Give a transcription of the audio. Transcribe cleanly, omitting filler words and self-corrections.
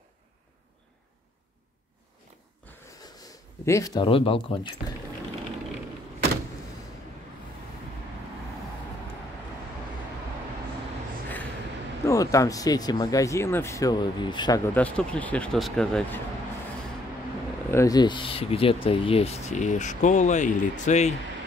И второй балкончик. Ну, там сети магазинов, все в шаговой доступности, что сказать. Здесь где-то есть и школа, и лицей.